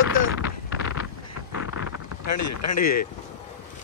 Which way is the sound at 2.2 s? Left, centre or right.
Left.